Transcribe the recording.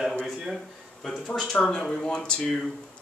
That with you. But the first term that we want to